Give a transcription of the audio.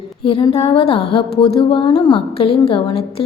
இரண்டாவதாக, பொதுவான மக்களின் கவனத்தில்.